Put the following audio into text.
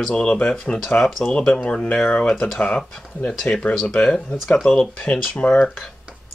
A little bit from the top. It's a little bit more narrow at the top, and it tapers a bit. It's got the little pinch mark.